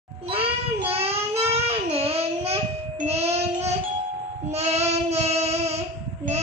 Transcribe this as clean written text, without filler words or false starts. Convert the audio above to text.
Na na na na na na na na.